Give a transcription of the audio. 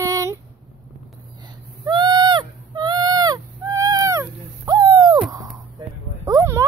Ah! Ah! Ah! Oh! Oh.